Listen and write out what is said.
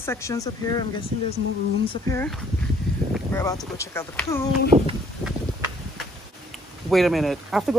Sections up here. I'm guessing there's more rooms up here. We're about to go check out the pool. Wait a minute. I have to go.